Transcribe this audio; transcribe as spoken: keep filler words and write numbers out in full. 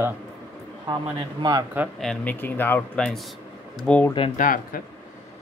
Permanent marker and making the outlines bold and darker.